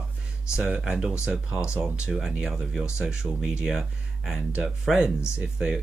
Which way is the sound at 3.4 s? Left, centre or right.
Centre.